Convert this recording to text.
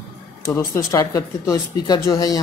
तो दोस्तों स्टार्ट करते। तो स्पीकर जो है यहाँ।